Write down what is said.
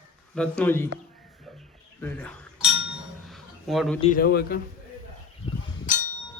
રત્નોજી. જોઈ લો. મોઢ ઉધી છે હોય કે.